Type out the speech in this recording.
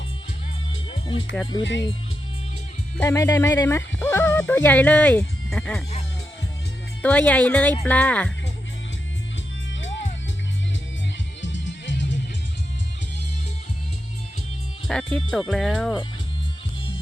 บรรยากาศดูดี ได้ไหม ได้ไหม ได้ไหม โอ้ ตัวใหญ่เลย ตัวใหญ่เลยปลา พระอาทิตย์ตกแล้ว